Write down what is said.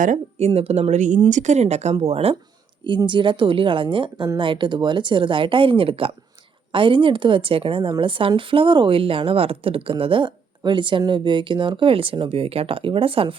ഇന്നിപ്പോൾ നമ്മളൊരു ഇഞ്ചിക്കറി ഉണ്ടാക്കാൻ പോവാണ്. ഇഞ്ചിയുടെ തൊലി കളഞ്ഞ് നന്നായിട്ട് ഇതുപോലെ ചെറുതായിട്ട് അരിഞ്ഞെടുക്കാം. അരിഞ്ഞെടുത്ത് വെച്ചേക്കണേ നമ്മൾ സൺഫ്ലവർ ഓയിലാണ് വറുത്തെടുക്കുന്നത്. വെളിച്ചെണ്ണ ഉപയോഗിക്കുന്നവർക്ക് വെളിച്ചെണ്ണ ഉപയോഗിക്കാം കേട്ടോ. ഇവിടെ.